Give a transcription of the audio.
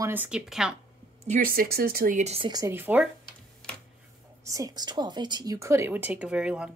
Want to skip count your sixes till you get to 684? 6, 12, 18. You could. It would take a very long